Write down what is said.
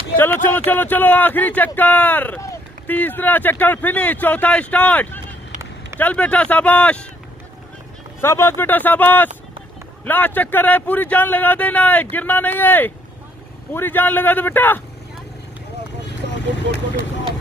चलो चलो चलो चलो, आखिरी चक्कर, तीसरा चक्कर फिनिश, चौथा स्टार्ट। चल बेटा शाबाश, शाबाश बेटा शाबाश। लास्ट चक्कर है, पूरी जान लगा देना है, गिरना नहीं है, पूरी जान लगा दो बेटा।